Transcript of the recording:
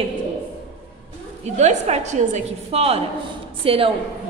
E dois quartinhos aqui fora serão